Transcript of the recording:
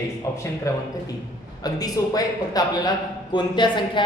Option क्रमांक 3. अगदी सोपं आहे, फक्त आपल्याला कोणत्या संख्या.